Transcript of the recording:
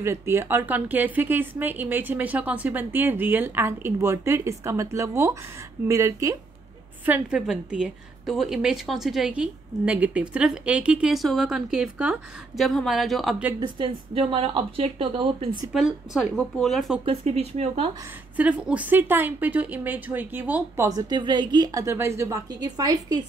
रहती है। और कॉन्केव के केस में इमेज हमेशा कौन सी बनती है? Real and inverted. इसका मतलब वो मिरर के फ्रंट पे बनती है, तो वो इमेज कौन सी जाएगी? नेगेटिव। सिर्फ एक ही केस होगा कॉन्केव का, जब हमारा जो ऑब्जेक्ट डिस्टेंस, जो हमारा ऑब्जेक्ट होगा वो प्रिंसिपल, सॉरी, वो पोल और फोकस के बीच में होगा, सिर्फ उसी टाइम पे जो इमेज होगी वो पॉजिटिव रहेगी। अदरवाइज जो बाकी के 5 केसेस।